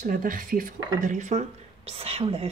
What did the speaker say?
شلاضه خفيفة وظريفه، بالصحة والعافية.